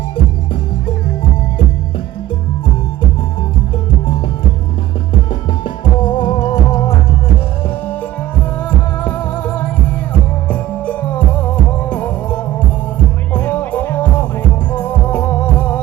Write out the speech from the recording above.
โอ้ย